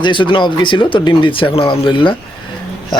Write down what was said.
যে কিছুদিন অফ গেছিলো তো ডিম দিচ্ছে এখন আলহামদুলিল্লাহ।